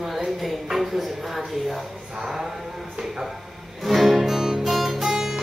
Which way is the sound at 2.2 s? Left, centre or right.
Centre.